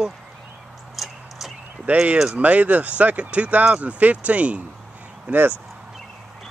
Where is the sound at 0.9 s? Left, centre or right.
Centre.